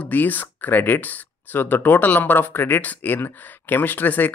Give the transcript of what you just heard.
These credits. So the total number of credits in chemistry.